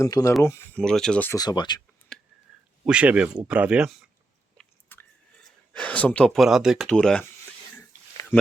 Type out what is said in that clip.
Tym tunelu możecie zastosować u siebie w uprawie. Są to porady, które